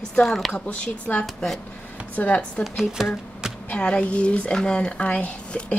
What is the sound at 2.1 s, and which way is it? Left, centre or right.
Speech, left.